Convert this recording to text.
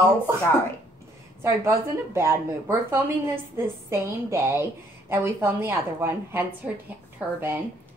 Sorry. Sorry, Beau's in a bad mood. We're filming this the same day that we filmed the other one, hence her turban.